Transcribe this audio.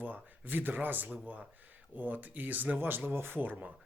Відразлива, от, і зневажлива форма.